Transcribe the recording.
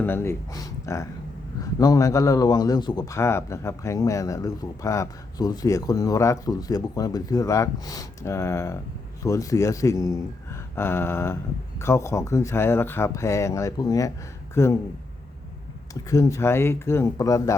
นั้นเอง นอกนั้นก็ระวังเรื่องสุขภาพนะครับ Hanged Man เรื่องสุขภาพ สูญเสียคนรัก สูญเสียบุคคลอันเป็นที่รัก สูญเสียสิ่ง เข้าของเครื่องใช้ราคาแพงอะไรพวกนี้เครื่องใช้เครื่องประดับ